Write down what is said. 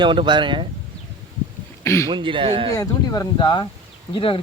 மட்டும் பாருங்க மூஞ்சில. எங்க தூண்டி வரணுடா இங்கிட்ட.